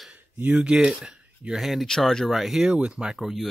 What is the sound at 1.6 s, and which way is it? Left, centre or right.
Speech, centre.